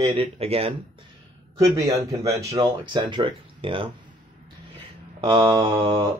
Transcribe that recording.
Again, could be unconventional, eccentric, yeah.